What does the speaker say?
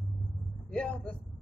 Yeah, that's.